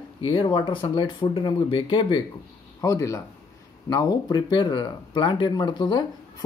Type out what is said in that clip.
Air, water, sunlight, food ನಮಗೆ ಬೇಕೇ ಬೇಕು, ಹೌದಿಲ್ಲ? ನಾವು ಪ್ರಿಪೇರ್, ಪ್ಲಾಂಟ್ ಏನು ಮಾಡ್ತದೆ?